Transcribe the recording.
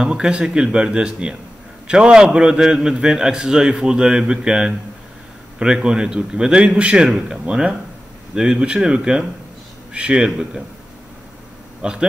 هەموو کەسێکی بەردەست نییە. چەوا برادرت مدوێن access ای folder ê بکەن پرێکۆ network ی بە دەویت بوو share بکەم وانە دەویت بوو چ بکەم؟ Share بکەم. وەختە.